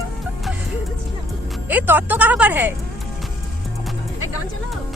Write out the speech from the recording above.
এই তত্ত্ব কাহা পার হ্যায়? গান চালাও।